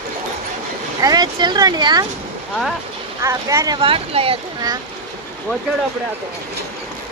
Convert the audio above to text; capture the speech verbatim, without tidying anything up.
అరే చిల్డ్రన్ ఆ? ఆ వేరే వాటర్ అయ్యా. వచ్చేటప్పుడు.